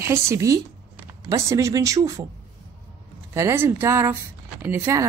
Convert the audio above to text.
بنحس بيه بس مش بنشوفه. فلازم تعرف ان فعلا.